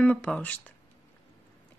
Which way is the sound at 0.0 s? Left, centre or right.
Left.